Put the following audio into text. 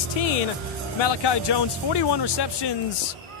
Malachi Jones, 41 receptions.